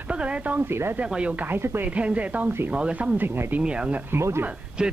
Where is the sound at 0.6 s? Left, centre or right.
Right.